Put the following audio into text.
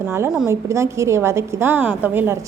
அதனால் நம்ம இப்படி தான் கீரையை வதக்கி தான் துவையல் அரைச்சி.